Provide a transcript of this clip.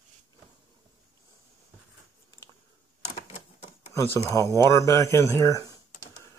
Run some hot water back in here.